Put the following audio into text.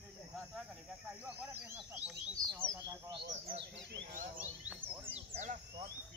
Já tá, galera, já caiu agora mesmo nessa bolha, depois tinha roda d'água lá. Ela sobe.